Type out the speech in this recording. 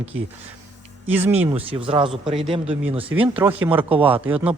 Із мінусів зразу перейдемо до мінусів. Він трохи маркуватий. От,